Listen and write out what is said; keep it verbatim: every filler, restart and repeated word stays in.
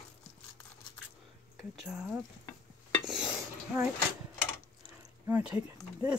Good job. All right. You want to take this.